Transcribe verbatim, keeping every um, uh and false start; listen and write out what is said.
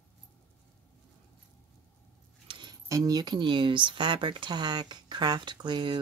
And you can use fabric tack, craft glue,